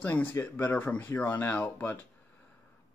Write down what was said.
Things get better from here on out, but